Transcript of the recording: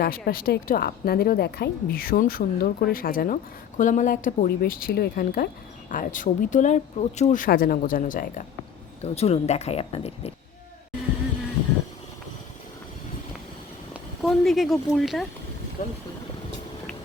আশপাশটা একটু আপনাদেরও দেখাই, ভীষণ সুন্দর করে সাজানো, খোলামেলা একটা পরিবেশ ছিল এখানকার, আর ছবি তোলার প্রচুর সাজানো গোজানো জায়গা। তো চলুন দেখাই আপনাদের। কোন দিকে গো পুলটা?